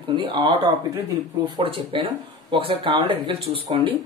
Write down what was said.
ఉంది. ఆ టాపిక్ లో దీని ప్రూఫ్ కూడా చెప్పాను, ఒకసారి కావాలంటే అక్కడికి వెళ్ళి చూసుకోండి.